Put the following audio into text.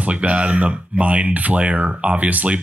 Like that, and the Mind Flayer, obviously.